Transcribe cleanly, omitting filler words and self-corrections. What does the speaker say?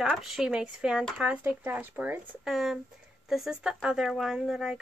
She makes fantastic dashboards. This is the other one that I